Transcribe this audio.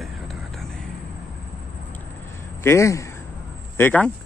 Kata-kata nih. Oke. Hei Kang.